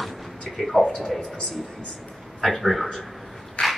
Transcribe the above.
To kick off today's proceedings. Thank you very much.